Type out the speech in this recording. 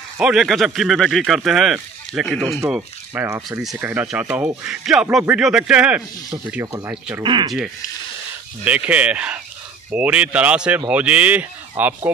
और ये गजब की मिमिक्री करते हैं। लेकिन दोस्तों, मैं आप सभी से कहना चाहता हूँ कि आप लोग वीडियो देखते हैं तो वीडियो को लाइक जरूर कीजिए। देखिए, पूरी तरह से भौजी आपको।